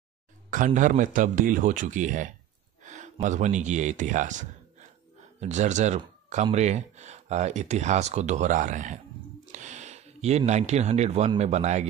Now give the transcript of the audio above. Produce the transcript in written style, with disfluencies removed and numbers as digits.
खंडहर में तब्दील हो चुकी है मधुबनी की ये इतिहास। जर्जर कमरे इतिहास को दोहरा रहे हैं। ये 1901 में बनाया गया।